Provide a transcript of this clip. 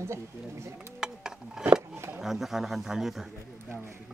हामी त खाना खान थालियो त।